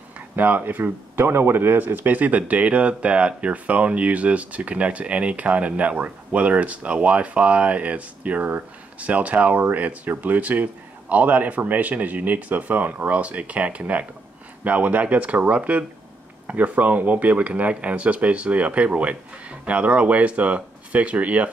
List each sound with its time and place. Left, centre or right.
0.4 s speech: right